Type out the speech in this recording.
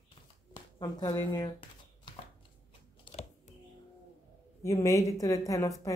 I'm telling you. You made it to the Ten of Pentacles.